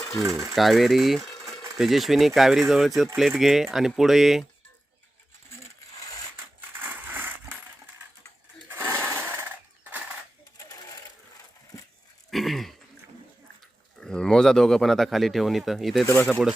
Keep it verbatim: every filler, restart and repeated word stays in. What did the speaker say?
हम्म, कावेरी, तेजस्विनी, कावेरी जवळचे प्लेट घे आणि पुढे ये. मोजा दोघं पण आता खाली ठेवून. इथं इथं इथं बसा पुढं.